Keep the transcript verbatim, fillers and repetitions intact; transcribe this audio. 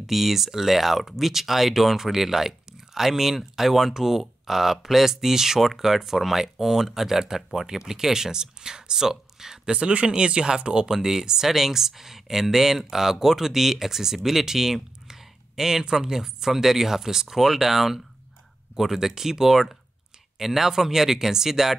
These layout, which I don't really like. I mean, I want to uh, place these shortcut for my own other third-party applications. So the solution is you have to open the settings and then uh, go to the accessibility, and from the, from there you have to scroll down, go to the keyboard, and now from here you can see that.